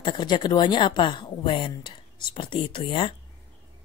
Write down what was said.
Kata kerja keduanya apa? Went. Seperti itu ya.